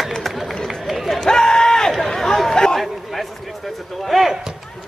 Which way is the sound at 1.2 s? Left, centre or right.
Left.